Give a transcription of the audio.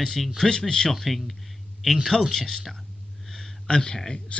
Christmas shopping in Colchester. Okay, so.